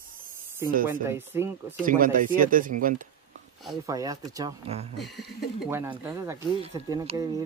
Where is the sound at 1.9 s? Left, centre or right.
Right.